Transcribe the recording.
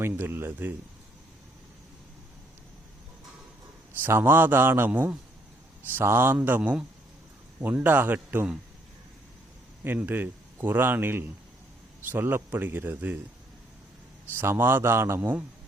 அமைந்துள்ளது. சமாதானமும் சாந்தமும் உண்டாகட்டும் என்று குரானில் சொல்லப்படுகிறது. சமாதானமும்.